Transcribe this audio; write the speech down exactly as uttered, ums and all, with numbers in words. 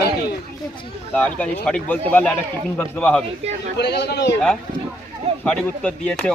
কি? তা আনিকা সঠিক বলতে পারলে একটা টিফিন বক্স দেওয়া হবে। হ্যাঁ, সঠিক উত্তর দিয়েছে।